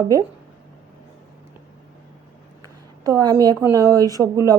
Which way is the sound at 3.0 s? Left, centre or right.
Centre.